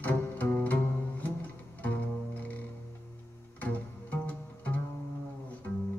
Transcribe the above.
(no speech)